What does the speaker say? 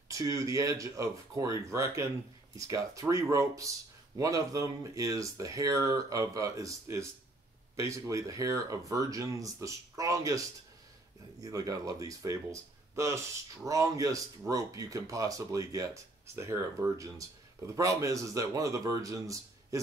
To the edge of Corryvreckan. He's got three ropes. One of them is the hair of is basically the hair of virgins, the strongest. You gotta love these fables. The strongest rope you can possibly get is the hair of virgins. But the problem is that one of the virgins is